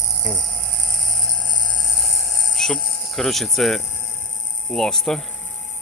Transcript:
О. Щоб, коротше, це ласта.